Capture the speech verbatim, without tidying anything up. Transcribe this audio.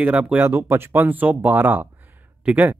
अगर आपको याद हो पचपन सौ बारह, ठीक है।